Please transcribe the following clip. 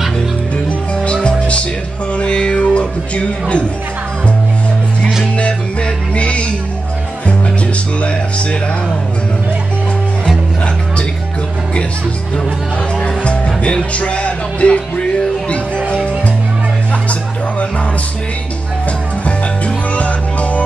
News. She said, honey, what would you do if you'd never met me? I just laughed, said, I don't know. I could take a couple guesses though, and then tried to dig real deep. Said, darling, honestly, I do a lot more.